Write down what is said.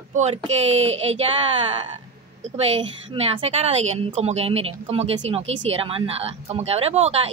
Porque ella, pues, me hace cara de que, como que, miren, como que si no quisiera más nada. Como que abre boca.